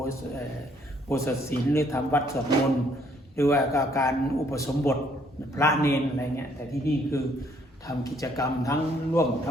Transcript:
โบสถศีลหรือทำวัดสวดมนต์หรือว่าก็การอุปสมบทพระเณรอะไรเงี้ยแต่ที่นี่คือทำกิจกรรมทั้งร่วม